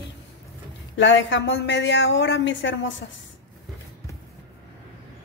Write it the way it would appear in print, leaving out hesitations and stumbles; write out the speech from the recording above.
La dejamos media hora, mis hermosas.